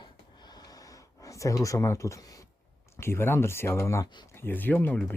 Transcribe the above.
Це груша в мене тут в такій верандочці, але вона є зйомна в будь.